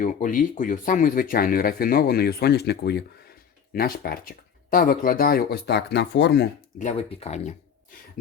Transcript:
Олійкою, самою звичайною рафінованою соняшниковою, наш перчик. Та викладаю ось так на форму для випікання.